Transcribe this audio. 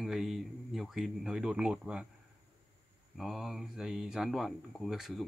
Gây nhiều khi hơi đột ngột và nó gây gián đoạn của việc sử dụng.